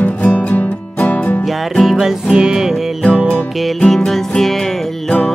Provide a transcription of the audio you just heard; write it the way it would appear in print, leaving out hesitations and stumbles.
Y arriba el cielo, qué lindo el cielo.